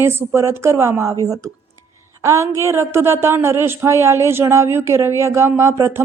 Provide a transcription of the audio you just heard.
સુપરત કરવામાં આવ્યું હતું. આ અંગે રક્તદાતા નરેશભાઈ આલે જણાવ્યું કે રવિયા ગામમાં પ્રથમ.